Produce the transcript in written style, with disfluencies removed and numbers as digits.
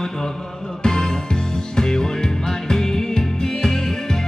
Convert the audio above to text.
없구나 세월만이.